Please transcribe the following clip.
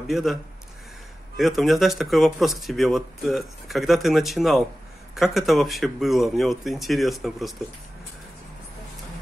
Обеда. Это у меня, знаешь, такой вопрос к тебе. Вот когда ты начинал, как это вообще было? Мне вот интересно просто.